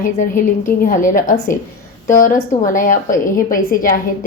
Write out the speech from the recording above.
जर हे लिंकिंग झालेलं असेल तरच तुम्हाला हे पैसे जे आहेत.